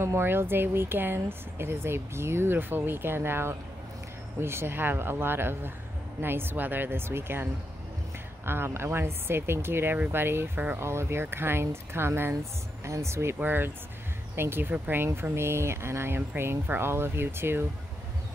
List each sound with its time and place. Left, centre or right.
0.0 s speech: right
8.5 s speech: right
10.8 s speech: right
13.4 s speech: right
15.3 s speech: right